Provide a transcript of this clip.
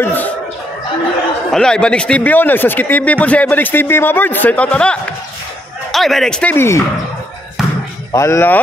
Ala, Ibanix TV oh, nagsaski TV po si Ibanix TV mga birds. Ito na. Ibanix TV. Ala.